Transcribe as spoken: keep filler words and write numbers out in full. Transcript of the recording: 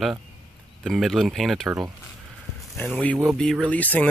The Midland painted turtle. And we will be releasing